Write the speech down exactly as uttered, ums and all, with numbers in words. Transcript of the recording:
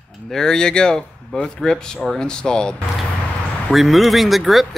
And there you go. Both grips are installed. Removing the grip.